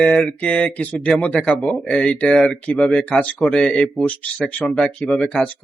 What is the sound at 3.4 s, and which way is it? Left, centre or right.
Speech, centre.